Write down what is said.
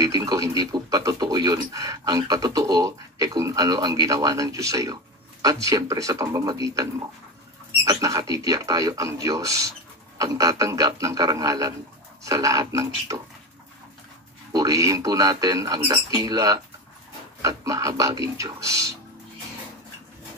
Ulitin ko, hindi po patotoo yun. Ang patotoo ay kung ano ang ginawa ng Diyos sa iyo. At siyempre sa pamamagitan mo. At nakatitiyak tayo ang Diyos ang tatanggap ng karangalan sa lahat ng ito. Purihin po natin ang dakila at mahabaging Diyos.